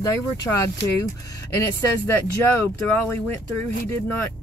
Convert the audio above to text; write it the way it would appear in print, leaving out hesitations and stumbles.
They were tried too. And it says that Job, through all he went through, he did not